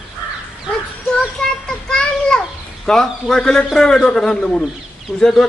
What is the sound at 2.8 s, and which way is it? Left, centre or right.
A man's voice, centre.